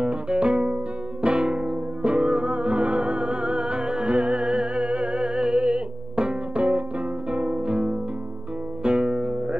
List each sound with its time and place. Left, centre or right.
0.0 s music: right
2.5 s music: right